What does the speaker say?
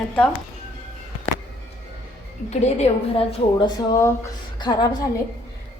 आता इकडे देवघरात थोडंसं खराब झाले.